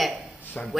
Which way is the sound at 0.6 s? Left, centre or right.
Left.